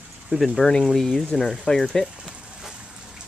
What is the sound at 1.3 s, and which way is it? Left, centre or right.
Speech, centre.